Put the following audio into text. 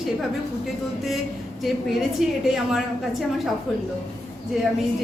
সেভাবে ফুটিয়ে তুলতে যে পেরেছি, এটাই আমার কাছে আমার সাফল্য যে আমি।